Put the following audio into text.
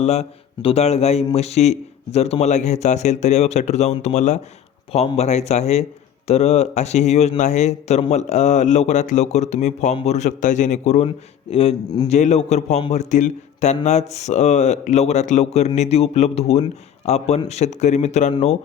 दुधाळ गाई, म्हशी जर तुम्हाला घ्यायचा असेल तर या वेबसाईटवर जाऊन तुम्हाला फॉर्म भरायचा आहे. तर अशी ही योजना आहे. तर लवकरात लवकर तुम्ही फॉर्म भरू शकता, जेणेकरून जे लवकर फॉर्म भरतील त्यांनाच लवकरात लवकर निधी उपलब्ध होऊन आपण शेतकरी मित्रांनो.